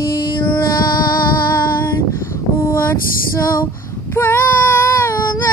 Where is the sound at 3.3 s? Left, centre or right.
Left.